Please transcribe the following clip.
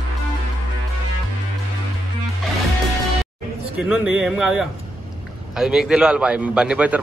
Skin ఉంది ఏం కాదుగా. అది మీకు తెలియాలి బాయ్, బండి పోతారు.